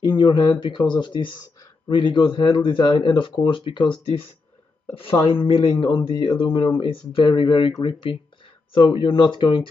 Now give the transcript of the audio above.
in your hand because of this really good handle design, and of course because this fine milling on the aluminum is very, very grippy. So you're not going to